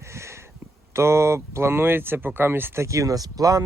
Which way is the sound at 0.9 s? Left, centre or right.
Right.